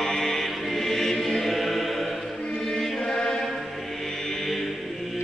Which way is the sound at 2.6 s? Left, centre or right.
Centre.